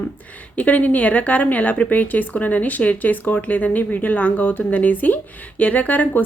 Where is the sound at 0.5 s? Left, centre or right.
Left.